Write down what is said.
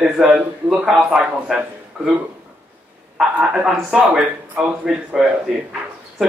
Is look at our site content, because and to start with, I want to read this quote out to you. So